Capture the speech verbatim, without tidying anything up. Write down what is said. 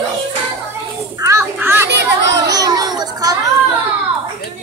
I, I didn't know was copying.